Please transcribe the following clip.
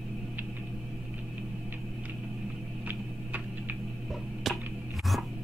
(no speech)